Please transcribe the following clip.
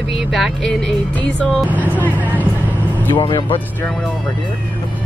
Be back in a diesel. That's my bag. You want me to put the steering wheel over here?